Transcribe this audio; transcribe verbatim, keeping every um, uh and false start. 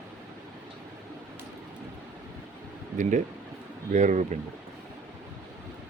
ഇതിന്റെ വേറൊരു പ്രിന്റ്.